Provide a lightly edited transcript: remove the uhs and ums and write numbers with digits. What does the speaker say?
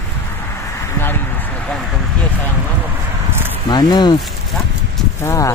Tingali geus ganteng kieu sayang manuk. Mana? Tah.